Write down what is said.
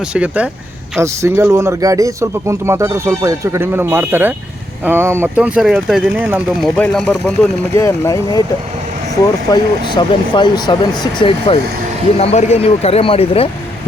ಸಿಗುತ್ತೆ. Single owner ಗಾಡಿ. ಸ್ವಲ್ಪ ಕುಂತು ಮಾತಾಡಿದ್ರೆ ಸ್ವಲ್ಪ ಹೆಚ್ಚು ಕಡಿಮೆನೂ ಮಾಡ್ತಾರೆ. ಮತ್ತೊಂದು ಸರಿ ಹೇಳ್ತಾ ಇದ್ದೀನಿ, ನಂದು ಮೊಬೈಲ್ ನಂಬರ್ ಬಂದು ನಿಮಗೆ 9845757685. ಈ ನಂಬರ್ಗೆ ನೀವು ಕರೆ ಮಾಡಿದರೆ.